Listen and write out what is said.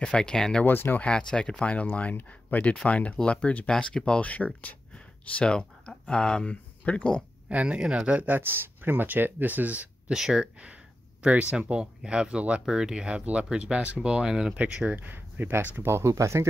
If I can. There was no hats I could find online, but I did find Leopards basketball shirt. So, pretty cool. And, you know, that's pretty much it. This is the shirt. Very simple. You have the leopard, you have Leopards basketball, and then a picture of a basketball hoop. I think